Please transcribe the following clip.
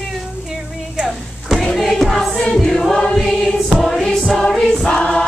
Here we go. Great big house in New Orleans, 40 stories high.